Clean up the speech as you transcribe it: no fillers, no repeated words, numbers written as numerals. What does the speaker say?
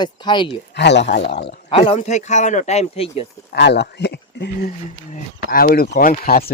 ખાઈ લ્યો. હાલો હાલો હાલો. હાલો, આમ થઈ ખાવાનો ટાઈમ થઈ ગયો છે. હાલો, આવડું કોણ ખાસ?